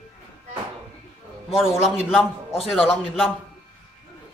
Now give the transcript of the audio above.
Model 5005, OCR 5005.